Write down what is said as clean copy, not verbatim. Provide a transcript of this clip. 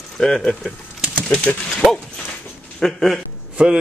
Whoa!